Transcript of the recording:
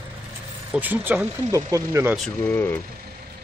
진짜 한 푼도 없거든요, 나 지금.